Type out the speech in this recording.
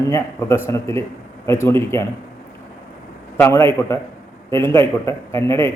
പ്രദർശനത്തിൽ കളിച്ചുകൊണ്ടിരിക്കുകയാണ്. തമിഴായിക്കോട്ടെ, തെലുങ്കായിക്കോട്ടെ, കന്നഡ.